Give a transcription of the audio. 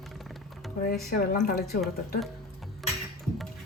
കുറേശ്ശെ വെള്ളം തളിച്ച് കൊടുത്തിട്ട്.